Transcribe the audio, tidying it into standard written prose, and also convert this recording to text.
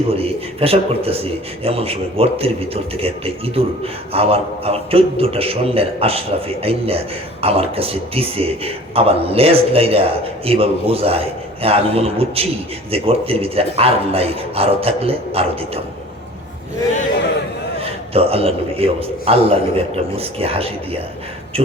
করে পেশাব করতেছি, এমন সময় গর্তের ভিতর থেকে একটা ইঁদুর আমার 14টা স্বর্ণের আশরাফি আইনা আমার কাছে দিছে, আবার লেজ লাইরা এইভাবে বোঝায়। হ্যাঁ, আমি মনে বুঝছি যে গর্তের ভিতরে আর নাই, আরো থাকলে আরো দিতাম। তো আল্লাহ নবী এই অবস্থা, আল্লাহ নবী একটা মুচকি হাসি দিয়া।